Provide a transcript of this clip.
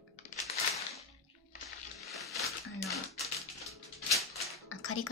カリ。